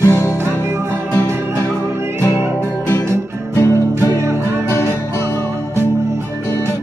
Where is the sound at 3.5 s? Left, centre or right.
Left.